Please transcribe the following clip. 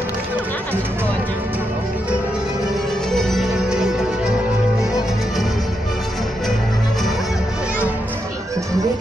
Una cicogna.